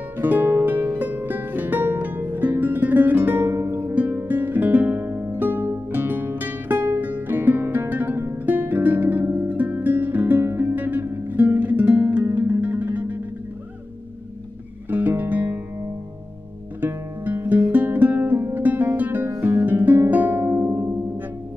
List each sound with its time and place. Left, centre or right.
0.2 s music: right
14.9 s music: right
16.8 s music: right